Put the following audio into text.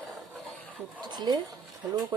উঠলে ভালো করে।